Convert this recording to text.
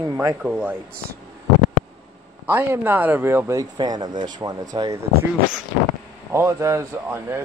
Microlites. I am not a real big fan of this one, to tell you the truth. All it does on this